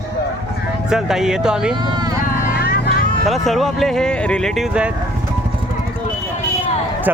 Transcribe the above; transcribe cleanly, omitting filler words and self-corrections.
चल ताई, येतो आम्ही. चला, सर्व आपले हे रिलेटिव्ज आहेत.